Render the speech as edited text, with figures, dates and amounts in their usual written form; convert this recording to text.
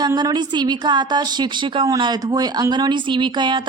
अंगणवाडी सेविका आता शिक्षिका होणार आहेत. होय, अंगणवाडी सेविका या आता.